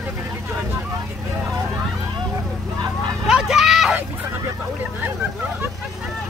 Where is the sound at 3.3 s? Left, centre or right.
Centre.